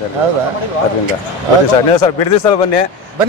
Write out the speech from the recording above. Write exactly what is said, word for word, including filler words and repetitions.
ಹೌದಾ? ಅದರಿಂದ ಬರ್ತೀನಿ ಸರ್. ನೀವು ಸರ್ ಬಿಡ್ದಿ ಸರ್ ಬನ್ನಿ.